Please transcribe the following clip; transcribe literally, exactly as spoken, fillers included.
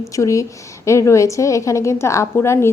চুড়ি রয়েছে। এখানে কিন্তু আপুরা।